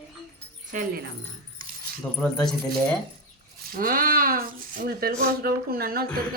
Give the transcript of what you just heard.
చల్లీనమ్మా. దుబ్బలు వద్దా సిద్ధలే. ఉల్లిపాయలు కోసేటప్పుడు కొన్ని వస్తుంది.